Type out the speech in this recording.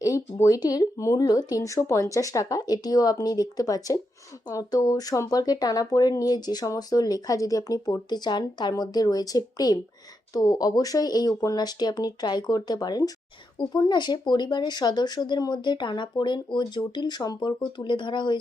এই বইটির মূল্য 350 টাকা, এটিও আপনি দেখতে পাচ্ছেন। তো সম্পর্কের টানাপোড়েন নিয়ে যে সমস্ত লেখা যদি আপনি পড়তে চান, তার মধ্যে রয়েছে প্রেম। তো অবশ্যই এই উপন্যাসটি আপনি ট্রাই করতে পারেন। উপন্যাসে পরিবারের সদস্যদের মধ্যে টানাপোড়েন ও জটিল সম্পর্ক তুলে ধরা হয়েছে।